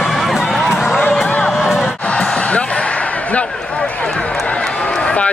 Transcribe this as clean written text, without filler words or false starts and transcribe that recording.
No. No.